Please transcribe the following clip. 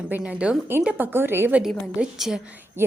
அப்படின்னதும் இந்த பக்கம் ரேவதி வந்து.